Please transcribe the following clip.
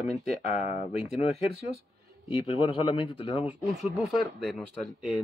A 29 Hz. Y pues bueno, solamente utilizamos un subwoofer de nuestra